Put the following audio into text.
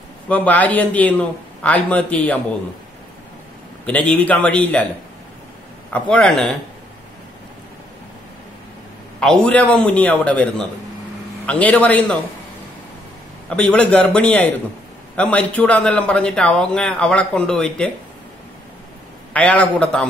അപ്പം ഭാര്യ എന്ത് ചെയ്യുന്നു? ആത്മഹത്യ ചെയ്യാൻ പോകുന്നു. പിന്നെ ജീവിക്കാൻ വഴിയില്ലല്ലോ. അപ്പോഴാണ് ഔരവമുനി അവിടെ വരുന്നത്. അങ്ങേര് പറയുന്നു, അപ്പൊ ഇവള് ഗർഭിണിയായിരുന്നു, അത് മരിച്ചൂടാന്നെല്ലാം പറഞ്ഞിട്ട് അവളെ കൊണ്ടുപോയിട്ട് അയാളെ കൂടെ താമസിച്ചു.